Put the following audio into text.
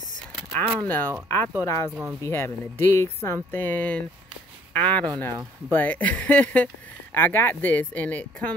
I don't know. I thought I was going to be having to dig something. I don't know. But I got this and it comes.